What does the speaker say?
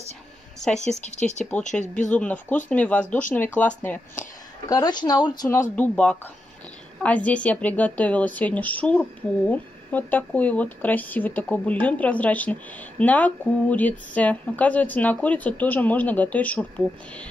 Сосиски в тесте получились безумно вкусными, воздушными, классными. Короче, на улице у нас дубак. А здесь я приготовила сегодня шурпу. Вот такой вот красивый такой бульон прозрачный. На курице. Оказывается, на курицу тоже можно готовить шурпу.